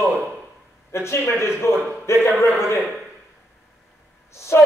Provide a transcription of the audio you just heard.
Good. The treatment is good. They can work with it. So.